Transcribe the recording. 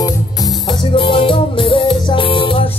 Ha sido cuando me besa.